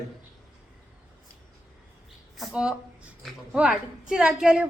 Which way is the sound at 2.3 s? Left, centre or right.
Centre.